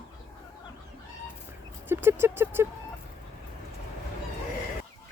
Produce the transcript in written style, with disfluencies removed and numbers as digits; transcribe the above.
Цып-цып-цып-цып-цып.